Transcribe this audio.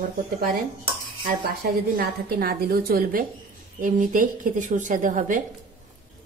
করতে পারেন, আর বাসায় যদি না থাকে না দিলেও চলবে, এমনিতেই খেতে সুস্বাদু হবে।